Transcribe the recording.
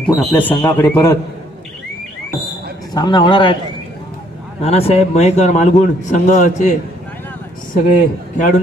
पण आपल्या संघाकडे परत सामना होणार आहे. नानासाहेब मयेकर मालगुंड संघाचे सगळे खेळाडू.